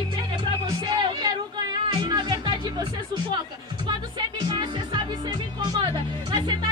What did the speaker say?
Perder pra você, eu quero ganhar e na verdade você sufoca. Quando você me ganha, cê sabe, cê me incomoda. Mas cê tá